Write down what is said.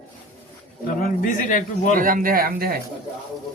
তার মানে বিজিটা একটু বড়। আম দেখাই, আম দেখাই।